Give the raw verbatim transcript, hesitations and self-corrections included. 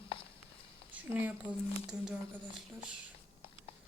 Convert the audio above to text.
Şunu yapalım ilk önce arkadaşlar.